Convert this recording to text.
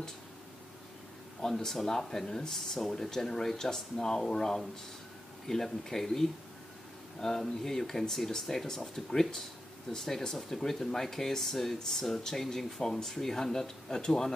On the solar panels, so they generate just now around 11 kV. Here you can see the status of the grid. The status of the grid in my case, it's changing from 200.